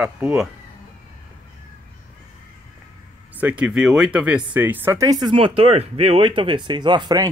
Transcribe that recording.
Capô. Isso aqui, V8 ou V6. Só tem esses motor, V8 ou V6. Ó a frente.